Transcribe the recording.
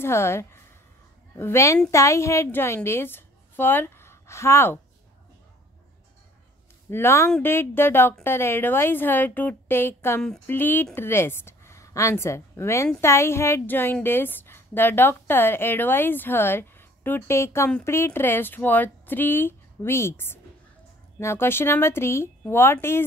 Her when Tai had jaundice, for how long did the doctor advise her to take complete rest? Answer. When Tai had jaundice, the doctor advised her to take complete rest for 3 weeks. Now question number 3. What is